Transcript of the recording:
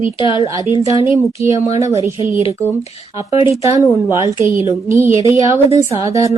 விட்டால் அதில்தானே முக்கியமான வரிகள் இருக்கும். அப்படித்தான் உன் வாழ்க்கையிலும். நீ எதையாவது சாதாரண.